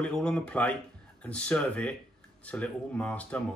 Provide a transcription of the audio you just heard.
Put it all on the plate and serve it to little Master.